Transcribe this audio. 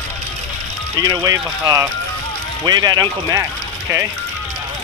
You're gonna wave at Uncle Matt, okay?